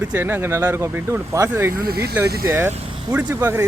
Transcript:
குடிச்சேன்னா அங்கே நல்லா இருக்கும் அப்படின்ட்டு ஒன்று பார்சல் வாங்கிட்டு வந்து வீட்டில் வச்சுட்டு குடிச்சு பார்க்குற.